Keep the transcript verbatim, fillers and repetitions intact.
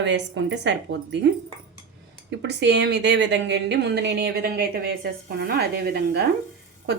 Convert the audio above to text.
వేసుకుంటే సరిపోద్ది. ఇప్పుడు సేమ్ ఇదే విధంగా అండి, ముందు నేను ఏ విధంగా అయితే వేసేసుకున్నానో అదే విధంగా.